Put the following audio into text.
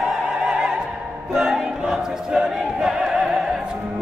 Burning glances, turning heads.